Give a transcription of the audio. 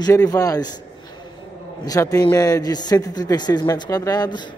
Gerivás já tem média de 136 metros quadrados.